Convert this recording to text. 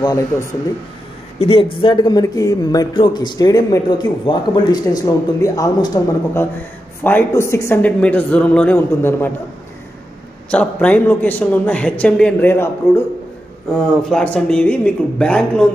Wall అయితే వస్తుంది. ఇది ఎగ్జాక్ట్గా మనకి మెట్రోకి, స్టేడియం మెట్రోకి వాకబుల్ డిస్టెన్స్లో ఉంటుంది. ఆల్మోస్ట్ ఆల్ మనకు ఒక 500 to 600 meters దూరంలోనే ఉంటుంది అనమాట. చాలా ప్రైమ్ లొకేషన్లో ఉన్న HMDA and RERA approved flats అండి ఇవి. మీకు బ్యాంక్ లోన్.